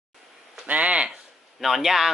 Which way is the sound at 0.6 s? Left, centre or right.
Right.